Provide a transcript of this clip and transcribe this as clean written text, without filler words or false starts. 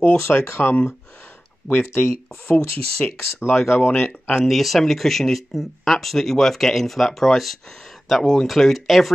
Also come with the Forty6 logo on it, and the assembly cushion is absolutely worth getting for that price. That will include every